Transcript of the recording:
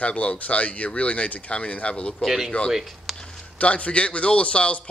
Catalogue, so you really need to come in and have a look what we've got. Quick. Don't forget, with all the sales